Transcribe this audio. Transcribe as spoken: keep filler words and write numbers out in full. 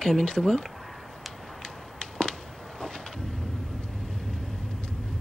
Came into the world.